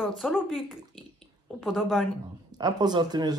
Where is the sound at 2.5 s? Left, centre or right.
Centre.